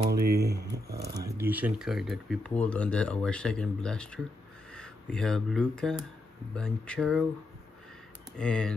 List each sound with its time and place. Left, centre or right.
0.0 s speech: right
1.1 s speech: centre
8.4 s speech: centre